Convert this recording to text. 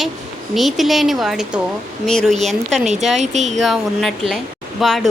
నీతిలేని వాడితో మీరు ఎంత నిజాయితీగా ఉన్నట్లే? వాడు.